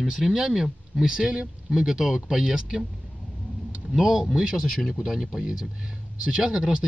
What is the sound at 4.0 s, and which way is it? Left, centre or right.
Speech, centre.